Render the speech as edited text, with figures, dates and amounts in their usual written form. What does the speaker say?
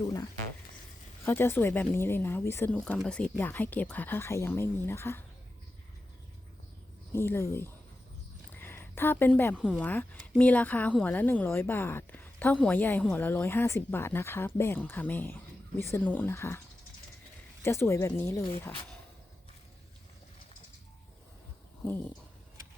ดูนะ เขาจะสวยแบบนี้เลยนะ วิษณุกรรมประสิทธิ์อยากให้เก็บค่ะ ถ้าใครยังไม่มีนะคะ นี่เลย ถ้าเป็นแบบหัวมีราคาหัวละ100 บาท ถ้าหัวใหญ่หัวละ150 บาทนะคะ แบ่งค่ะแม่ วิษณุนะคะ จะสวยแบบนี้เลยค่ะ นี่